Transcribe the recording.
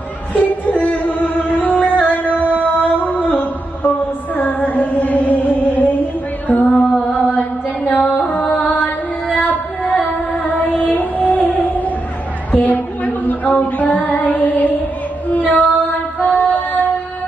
คิดถึงหน้าน้อง องใส ก่อนจะนอนหลับไหล เก็บ เอาไป นอนฝัน